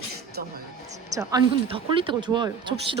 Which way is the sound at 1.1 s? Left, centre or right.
Centre.